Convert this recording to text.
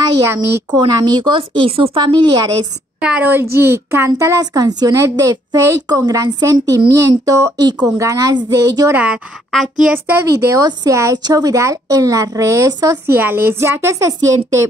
Miami con amigos y sus familiares. Karol G canta las canciones de Feid con gran sentimiento y con ganas de llorar. Aquí este video se ha hecho viral en las redes sociales, ya que se siente